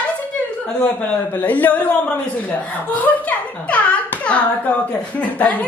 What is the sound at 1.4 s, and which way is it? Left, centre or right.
A woman's voice, left.